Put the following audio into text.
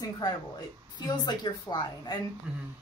Incredible. It feels like you're flying. And